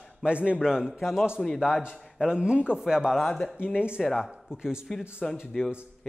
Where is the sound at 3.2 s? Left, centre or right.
Centre.